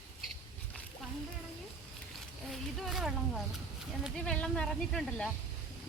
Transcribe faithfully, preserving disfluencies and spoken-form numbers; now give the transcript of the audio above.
പണ്ടാണെങ്കിൽ ഇതുവരെ വെള്ളം കാണും. എന്നിട്ട് ഈ വെള്ളം നിറഞ്ഞിട്ടുണ്ടല്ലോ.